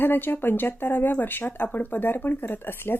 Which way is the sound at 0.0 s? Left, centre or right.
Left.